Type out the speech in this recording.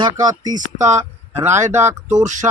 Dhaka, Teesta, Raidak, Torsha.